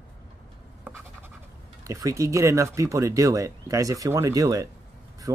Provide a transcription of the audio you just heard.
If we could get enough people to do it, guys, if you want to do it, if you